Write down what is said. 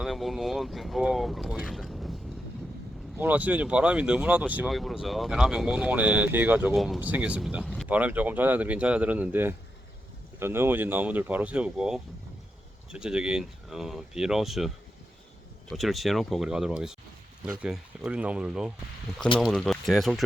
행복농원 행복가꾸기입니다. 오늘 아침에 좀 바람이 너무나도 심하게 불어서 해남 행복농원에 피해가 조금 생겼습니다. 바람이 조금 잦아들긴 잦아들었는데 일단 넘어진 나무들 바로 세우고 전체적인 비닐하우스 조치를 취해놓고 그래 가도록 하겠습니다. 이렇게 어린 나무들도 큰 나무들도 계속.